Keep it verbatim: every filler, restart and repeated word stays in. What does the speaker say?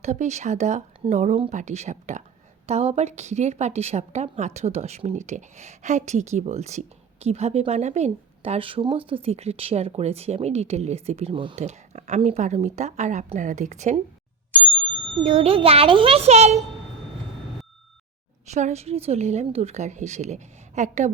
তবে সাদা নরম পাটিসাপটা, তাও আবার ক্ষীরের পাটিসাপটা মাত্র দশ মিনিটে। হ্যাঁ, ঠিকই বলছি। কিভাবে বানাবেন তার সমস্ত সিক্রেট শেয়ার করেছি আমি ডিটেল রেসিপির মধ্যে। আমি পারমিতা, আর আপনারা দেখছেন দুর্গার হেসেল। সরাসরি চলে এলাম দুর্গার হেসেলে। একটা।